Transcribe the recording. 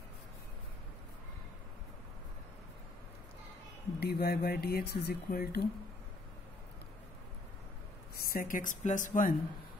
Dy by dx is equal to sec x plus 1.